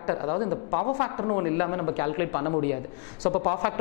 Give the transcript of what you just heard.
அதாவது இந்த பவர் ஃபேக்டர்னு ஒன்று இல்லாமல் நம்ம கால்குலேட் பண்ண முடியாது. ஸோ அப்போ பவர் ஃபேக்டர்.